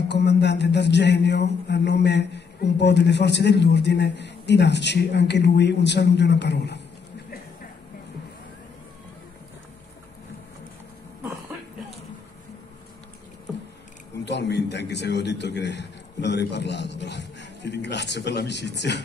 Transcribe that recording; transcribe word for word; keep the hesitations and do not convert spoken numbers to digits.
Comandante D'Argenio, a nome un po' delle forze dell'ordine, di darci anche lui un saluto e una parola. Puntualmente, anche se avevo detto che non avrei parlato, però ti ringrazio per l'amicizia.